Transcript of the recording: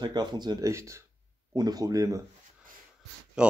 Tracker funktioniert echt ohne Probleme. Ja.